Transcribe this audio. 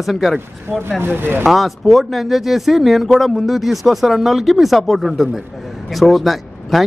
Correct. స్పోర్ట్ని enjoy చేయాలి. ఆ స్పోర్ట్ని enjoy చేసి నేను కూడా ముందుకు తీసుకొస్తారన్న వాళ్ళకి మీ సపోర్ట్ ఉంటుంది. So thank.